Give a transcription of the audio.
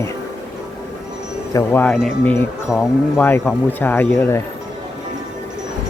จะไหว้เนี่ยมีของไหว้ของบูชาเยอะเลย